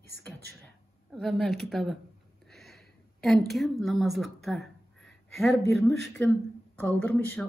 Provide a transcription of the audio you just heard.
Искә төшерә. Гамәл китабы. Әнкәм намазлыкта һәр бирмеш көн калдырмыйча.